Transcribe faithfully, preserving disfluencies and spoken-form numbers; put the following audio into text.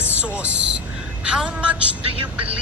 Pesos. How much do you believe?